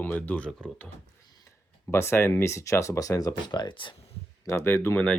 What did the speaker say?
Думаю, дуже круто. Басейн місяць часу, басейн запускається. Я думаю, навіть.